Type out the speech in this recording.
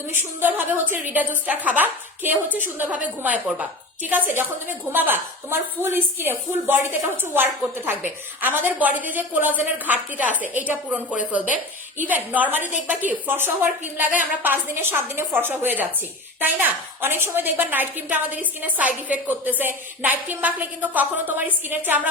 তুমি সুন্দরভাবে হচ্ছে রিডা জুসটা খাবা, খেয়ে হচ্ছে সুন্দরভাবে ঘুমায় পড়বা, ঠিক আছে? যখন তুমি ঘুমাবা, তোমার ফুল স্কিনে, ফুল বডিতে এটা হচ্ছে ওয়ার্ক করতে থাকবে। আমাদের বডিতে যে কোলাজেনের ঘাটতিটা আছে, এইটা পূরণ করে ফেলবে। ইভেন নর্মালি দেখবা কি, ফর্সা হওয়ার ক্রিম লাগায় আমরা 5 দিনে 7 দিনে ফর্সা হয়ে যাচ্ছি, তাই না? অনেক সময় দেখবা নাইট ক্রিমটা আমাদের স্কিনে সাইড ইফেক্ট করতেছে। নাইট ক্রিম মাখলে কিন্তু কখনো তোমার স্কিনের চামড়া